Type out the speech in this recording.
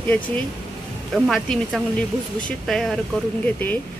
याची माती मी चांगली भुसभुशीत तयार करून घेते.